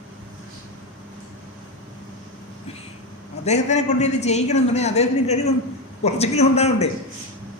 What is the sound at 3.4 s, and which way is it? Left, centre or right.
A man's voice, left.